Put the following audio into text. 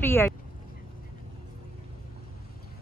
Free আর।